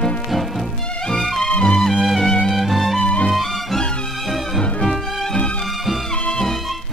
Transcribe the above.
(no speech)